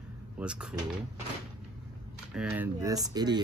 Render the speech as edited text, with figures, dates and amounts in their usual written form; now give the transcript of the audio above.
Was cool. And this idiot.